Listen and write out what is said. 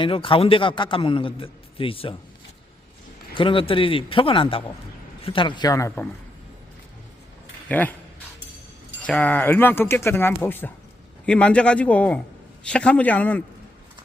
아니고 가운데가 깎아먹는 것들이 있어. 그런 것들이 표가 난다고. 필터를 교환해 보면. 예. 자, 얼만큼 깨끗한가 한번 봅시다. 이게 만져가지고 새카무지 않으면.